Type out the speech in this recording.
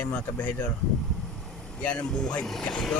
Mga kabiyahidor. Yan ang buhay, biyahidor.